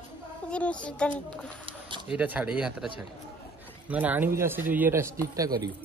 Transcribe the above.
ଯିମି ସୁଲତାନପୁର। ଏଇଟା ଛାଡ଼େ, ଏଇ ହାତଟା ଛାଡ଼େ, ନହେଲେ ଆଣିବୁ ଯା, ସେ ଯୋଉ ଇଏଟା ଷ୍ଟିକ୍ଟା କରିବୁ।